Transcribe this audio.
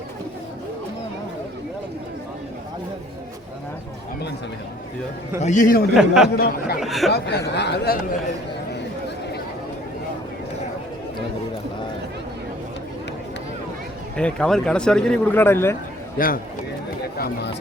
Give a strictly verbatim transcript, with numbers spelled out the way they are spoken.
ஐயோ. ஏ கவர் கடைசி வரைக்கும் நீ கொடுக்கலடா. இல்லை. ஏன்? ஆமாம்.